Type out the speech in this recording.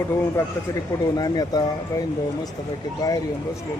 होऊन, रक्ताचे रिपोर्ट होऊन आम्ही आता बहीण भाऊ मस्तपैकी बाहेर येऊन बसलो.